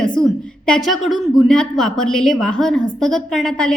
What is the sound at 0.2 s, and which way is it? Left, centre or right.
A woman's voice, centre.